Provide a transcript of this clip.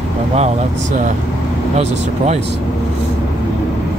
But wow, that was a surprise.